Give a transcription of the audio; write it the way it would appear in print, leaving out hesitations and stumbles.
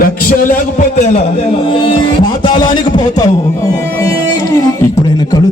రక్షణ లేకపోతే ఎలా? పాతాళానికి పోతావు. ఇప్పుడైనా కళ్ళు.